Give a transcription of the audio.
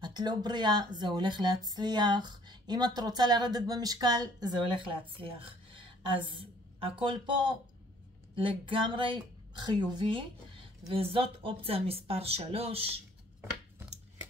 את לא בריאה, זה הולך להצליח. אם את רוצה לרדת במשקל, זה הולך להצליח. אז הכל פה לגמרי חיובי, וזאת אופציה מספר 3.